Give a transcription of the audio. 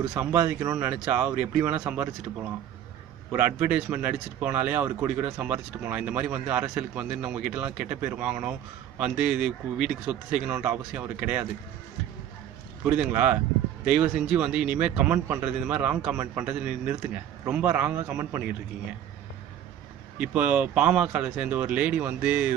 சம்பாதிக்கணும்னு நினச்சா அவர் எப்படி வேணால் சம்பாரிச்சிட்டு போகலாம். ஒரு அட்வர்டைஸ்மெண்ட் நடிச்சிட்டு போனாலே அவர் கோடி கோடியாக சம்பாரிச்சிட்டு போகலாம். இந்த மாதிரி வந்து அரசியலுக்கு வந்து உங்ககிட்டலாம் கெட்ட பேர் வாங்கணும், வந்து இது வீட்டுக்கு சொத்து சேர்க்கணுன்ற அவசியம் அவருக்கு கிடையாது. புரியுதுங்களா? தயவு செஞ்சு வந்து இனிமேல் கமெண்ட் பண்ணுறது, இந்த மாதிரி ராங் கமெண்ட் பண்ணுறது நிறுத்துங்க. ரொம்ப ராங்காக கமெண்ட் பண்ணிக்கிட்டு இருக்கீங்க. இப்போ பாமகவில் சேர்ந்த ஒரு லேடி வந்து